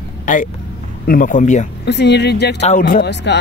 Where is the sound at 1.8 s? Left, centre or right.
Left.